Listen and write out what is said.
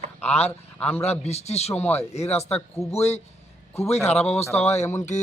আর আমরা বৃষ্টির সময় এই রাস্তা খুবই খুবই খারাপ অবস্থা হয়, এমনকি।